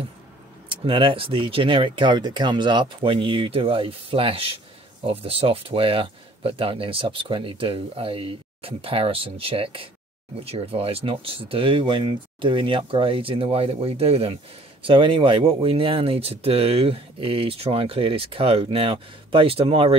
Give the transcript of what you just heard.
Now that's the generic code that comes up when you do a flash of the software, but don't then subsequently do a comparison check, which you're advised not to do when doing the upgrades in the way that we do them. So anyway, what we now need to do is try and clear this code. Now, based on my